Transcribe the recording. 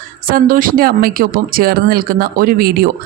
സന്തോഷിന്റെ അമ്മയ്ക്കൊപ്പം ചേർന്ന് നിൽക്കുന്ന ഒരു വീഡിയോ.